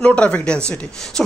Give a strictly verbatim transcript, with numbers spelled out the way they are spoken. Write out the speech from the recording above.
Low traffic density. So.